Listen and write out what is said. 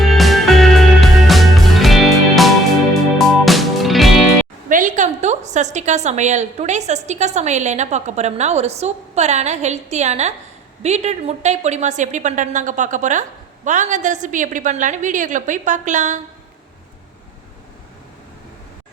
Welcome to Sastika சமையல். Today Shashtika சமையலில் என்ன பார்க்க போகிறோம்னா, ஒரு சூப்பரான ஹெல்த்தியான பீட்ரூட் முட்டை பொடி மாசு எப்படி பண்ணுறதுன்னு தாங்க பார்க்க போகிறோம். வாங்க, அந்த ரெசிபி எப்படி பண்ணலான்னு வீடியோக்குள்ளே போய் பார்க்கலாம்.